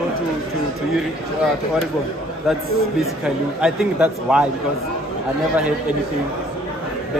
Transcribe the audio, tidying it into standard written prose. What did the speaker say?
To Oregon. That's basically, I think that's why, because I never had anything.